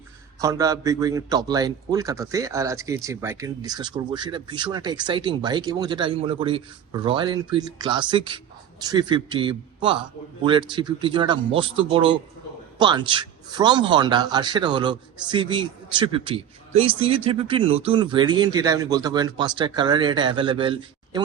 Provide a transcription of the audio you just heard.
Honda big wing top line কলকাতাতে। আর আজকে যে বাইকটা নিয়ে ডিসকাস করবো সেটা ভীষণ একটা এক্সাইটিং বাইক এবং যেটা আমি মনে করি royal Enfield classic 350 বা বুলেট 350-র জন্য একটা মস্ত বড় পাঞ্চ ফ্রম হন্ডা, আর সেটা হলো সিবি 350। তো এই সিবি 350-র নতুন ভেরিয়েন্ট, এটা আপনি বলতে পারেন পাঁচটা কালারে এটা অ্যাভেলেবেল। এবং